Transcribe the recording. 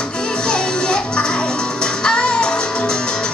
Yeah, I.